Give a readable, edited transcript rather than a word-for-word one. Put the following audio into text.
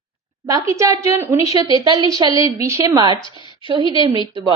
বাকি চারজন 1943 সালের 20শে মার্চ শহীদের মৃত্যুবরণ।